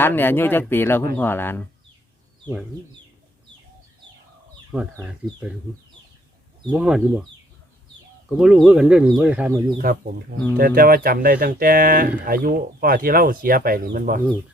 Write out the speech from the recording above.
านเนี่ยอายุจักปีแล้วคุณพ่อหลาน โอ้ยฮอด50ไปแล้วบ่ฮอดอยู่บ่ก็บ่รู้คือกันเด้อนี่บ่ได้ถามอายุ ครับผม แต่ว่าจำได้ตั้งแต่อายุพ่อที่เราเสียไปนี่มันบ่ อืม